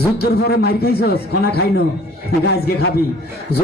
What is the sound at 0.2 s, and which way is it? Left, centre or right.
Speech, left.